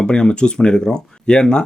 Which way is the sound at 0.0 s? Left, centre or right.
Left.